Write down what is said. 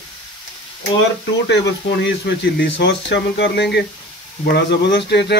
और 2 टेबलस्पून ही इसमें chilli sauce शामिल कर लेंगे, बड़ा ज़बरदस्त टेस्ट है।